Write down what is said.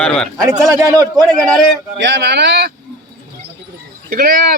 आणि चला द्या नोट, कोण घेणार आहे? या नाना, इकडे या.